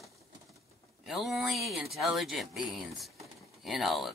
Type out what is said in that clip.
The only intelligent beings in all of